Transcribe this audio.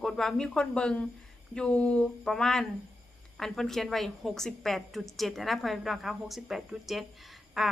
กฏว่ามีคนเบิงอยู่ประมาณ อันเพิ่นเขียนไว้ 68.7 นะพ่อแม่พี่น้องคะ68.7